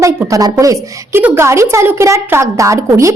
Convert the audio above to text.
উদয়পুর থানার পুলিশ। কিন্তু গাড়ি চালকেরা ট্রাক দাঁড় করিয়ে।